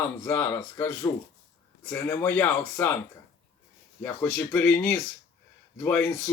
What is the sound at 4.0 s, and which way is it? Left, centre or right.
Speech, centre.